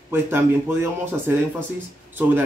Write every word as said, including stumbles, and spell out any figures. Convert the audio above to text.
Pues también podríamos hacer énfasis sobre